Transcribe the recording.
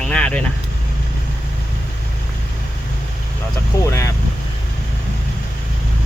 หน้าด้วยนะ รอสักครู่นะครับ